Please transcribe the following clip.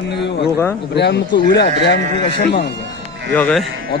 Yo'q, ha? 1,5 qo'y o'ladi, 1,5 qo'yga ishonmangizlar. Yo'q, e.